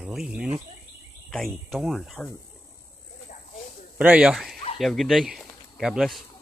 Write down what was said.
Golly, man, this dang thorns hurt. But all right, y'all. You have a good day. God bless.